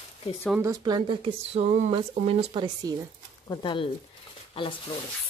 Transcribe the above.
Que son dos plantas que son más o menos parecidas en cuanto a las flores.